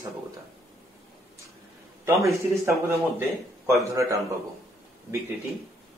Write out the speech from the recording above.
স্থিতিস্থাপকতা। তো আমরা স্থিতিস্থাপকতার মধ্যে কয়েক ধরনের টার্ম পাবো: বিকৃতি,